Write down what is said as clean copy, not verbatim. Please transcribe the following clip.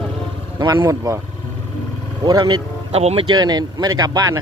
น้ำมันหมดบ่ โอ้ถ้าผมไม่เจอเนี่ยไม่ได้กลับบ้านนะ